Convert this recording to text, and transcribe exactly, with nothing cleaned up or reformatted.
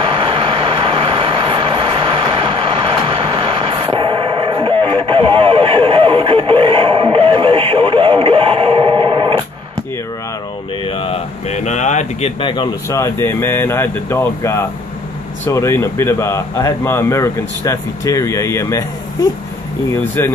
Diamond, tell them all I said have a good day. Diamond Showdown, go. Yeah, right on there, uh, man. I had to get back on the side there, man. I had the dog uh, sort of in a bit of a... I had my American Staffy Terrier here, man. He was in.